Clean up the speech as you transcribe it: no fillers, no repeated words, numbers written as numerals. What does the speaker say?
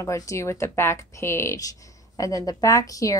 I'm going to do with the back page. And then the back here,